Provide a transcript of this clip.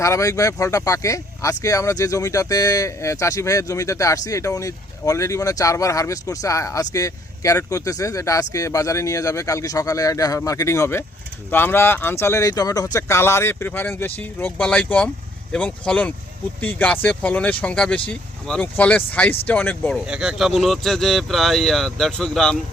ধারাবাহিকভাবে ফলটা পাকে। আজকে আমরা যে জমিটাতে চাষি ভাইয়ের জমিটাতে আসছি, এটা উনি অলরেডি মানে 4বার হারভেস্ট করছে। আজকে ক্যারেট করতেছে, যেটা আজকে বাজারে নিয়ে যাবে, কালকে সকালে এটা মার্কেটিং হবে। তো আমরা আঞ্চলের এই টমেটো হচ্ছে কালারে প্রেফারেন্স বেশি, রোগবালাই কম এবং ফলন প্রতি গাছে ফলনের সংখ্যা বেশি এবং ফলের সাইজটা অনেক বড়। এক একটা মনে হচ্ছে যে প্রায় 150 গ্রাম।